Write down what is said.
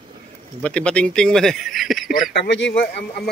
Bati-batingting man eh. Orta mo, di ba?